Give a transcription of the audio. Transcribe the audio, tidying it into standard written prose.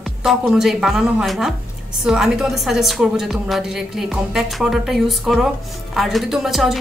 ত্বক অনুযায়ী বানানো হয় না। সো আমি তোমাদের সাজেস্ট করবো যে তোমরা ডিরেক্টলি কম্প্যাক্ট পাউডারটা ইউজ করো। আর যদি তোমরা চাও যে